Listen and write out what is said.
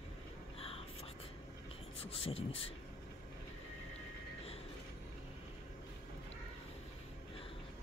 Oh, fuck. Cancel settings.